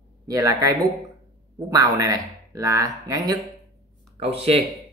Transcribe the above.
Vậy là cây bút bút màu này này là ngắn nhất. Câu C.